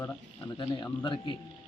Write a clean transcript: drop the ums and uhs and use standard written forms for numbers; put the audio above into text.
అందుకని అందరికీ.